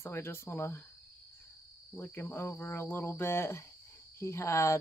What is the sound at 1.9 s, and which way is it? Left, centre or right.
Speech, left.